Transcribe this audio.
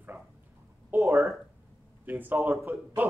From. Or the installer put both.